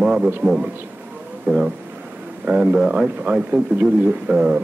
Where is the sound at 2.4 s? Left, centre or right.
Right.